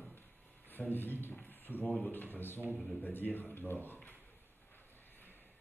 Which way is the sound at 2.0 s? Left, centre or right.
Left.